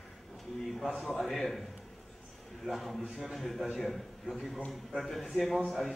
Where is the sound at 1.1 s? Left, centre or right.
Centre.